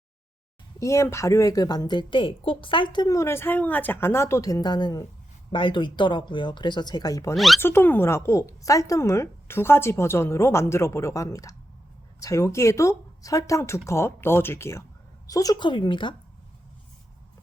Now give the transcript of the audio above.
EM 발효액을 만들 때 꼭 쌀뜨물을 사용하지 않아도 된다는 말도 있더라고요. 그래서 제가 이번에 수돗물하고 쌀뜨물 두 가지 버전으로 만들어 보려고 합니다. 자, 여기에도 설탕 2컵 넣어줄게요. 소주컵입니다.